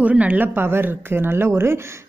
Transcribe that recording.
ஒரு நல்ல பவர் இருக்குது, நல்ல ஒரு